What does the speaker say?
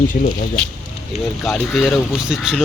ছিল ভাইজান? এবার গাড়িতে যারা উপস্থিত ছিল।